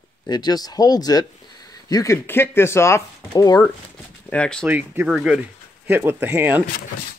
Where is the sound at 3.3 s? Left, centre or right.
Left.